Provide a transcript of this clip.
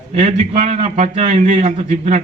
ఏ దిక్కువానే నా పత్యం అయింది అంత తిప్పినట్టు.